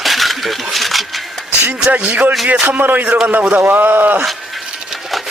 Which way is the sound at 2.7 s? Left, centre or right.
Right.